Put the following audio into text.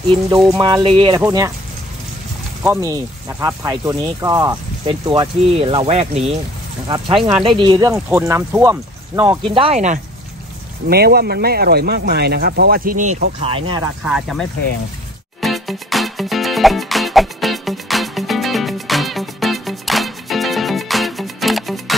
อินโดมาเลอะไรพวกนี้ ก็มีนะครับไผ่ตัวนี้ก็เป็นตัวที่ละแวกนี้นะครับใช้งานได้ดีเรื่องทนน้ำท่วมหน่อกินได้นะ แม้ว่ามันไม่อร่อยมากมายนะครับเพราะว่าที่นี่เขาขายเนี่ยราคาจะไม่แพง